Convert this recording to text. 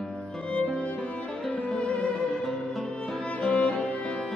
(no speech)